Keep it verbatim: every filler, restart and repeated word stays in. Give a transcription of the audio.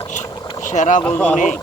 সেরা ভোজনে।